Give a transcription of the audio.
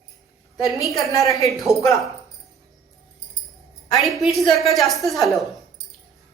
तर मी करणार आहे ढोकळा. आणि पीठ जर का जास्त झालं.